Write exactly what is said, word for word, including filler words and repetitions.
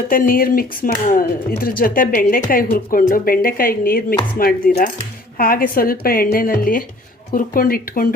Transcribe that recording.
ಜೊತೆ ನೀರು ಮಿಕ್ಸ್ ಮಾ ಇದ್ರ ಜೊತೆ ಬೆಂಡೆಕಾಯಿ ಹುರ್ಕೊಂಡು, ಬೆಂಡೆಕಾಯಿಗೆ ನೀರು ಮಿಕ್ಸ್ ಮಾಡ್ದಿರಾ ಹಾಗೆ ಸ್ವಲ್ಪ ಎಣ್ಣೆಯಲ್ಲಿ ಹುರ್ಕೊಂಡು ಇಟ್ಕೊಂಡು.